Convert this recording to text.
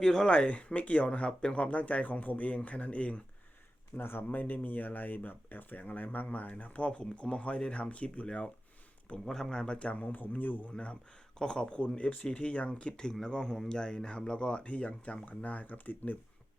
วิวเท่าไหร่ไม่เกี่ยวนะครับ เป็นความตั้งใจของผมเองแค่นั้นเอง นะครับ ไม่ได้มีอะไรแบบแอบแฝงอะไรมากมายนะเพราะผมก็ไม่ค่อยได้ทำคลิปอยู่แล้ว ผมก็ทำงานประจำของผมอยู่นะครับ ก็ขอบคุณ FC ที่ยังคิดถึงแล้วก็ห่วงใยนะครับ แล้วก็ที่ยังจำกันได้ครับติดหนึบ